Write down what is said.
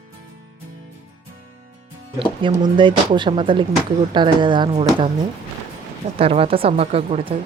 ఇక ముందైతే పోషమ్మ తల్లికి మొక్కి కొట్టాలి కదా అని కొడుతుంది, తర్వాత సమ్మక్కకు కొడుతుంది.